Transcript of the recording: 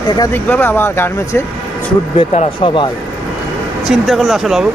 একাধিকভাবে আবার গার্মেন্টসে ছুটবে তারা সবাই। চিন্তা করলে আসলে।